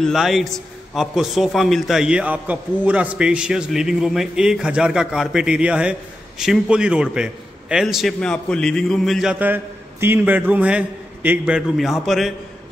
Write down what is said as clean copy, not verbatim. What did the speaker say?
Lights, आपको sofa मिलता है। ये आपका पूरा spacious living room है। 1000 का कारपेट एरिया है शिम्पोली रोड पे। एल शेप में आपको लिविंग रूम मिल जाता है। 3 बेडरूम है, एक बेडरूम यहाँ पर है।